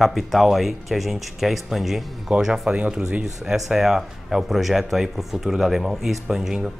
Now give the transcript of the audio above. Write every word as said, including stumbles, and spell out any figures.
Capital aí que a gente quer expandir, igual já falei em outros vídeos, essa é, a, é o projeto aí para o futuro da Alemão e expandindo.